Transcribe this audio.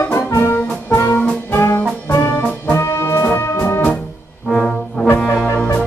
(no speech)